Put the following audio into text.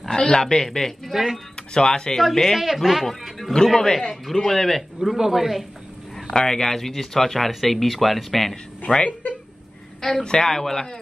La B, B. B. So I say B, So you say it back. Grupo. Grupo B. Grupo de B. Grupo B. All right, guys, we just taught you how to say B Squad in Spanish, right? Say hi, abuela.